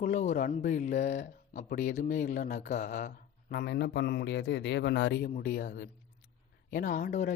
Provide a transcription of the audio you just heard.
ஒரு அன்பு இல்லை, அப்படி எதுவுமே இல்லைனாக்கா நம்ம என்ன பண்ண முடியாது? தேவன் அறிய முடியாது. ஏன்னா ஆண்டவராக.